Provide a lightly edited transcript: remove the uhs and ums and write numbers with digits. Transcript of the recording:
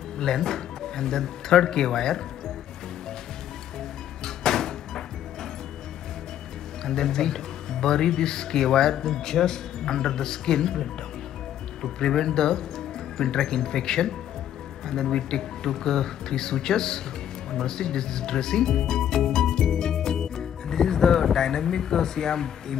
Length, and then third K wire, and then we bury this K wire just under the skin to prevent the pin track infection. And then we took three sutures, one more stitch. This is dressing. And this is the dynamic C-arm.